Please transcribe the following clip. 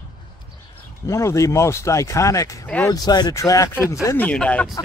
One of the most iconic roadside attractions in the United